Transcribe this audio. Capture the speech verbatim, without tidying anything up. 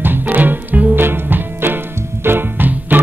(no speech)